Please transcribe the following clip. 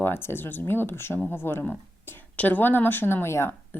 Зрозуміло, про що ми говоримо. Червона машина моя.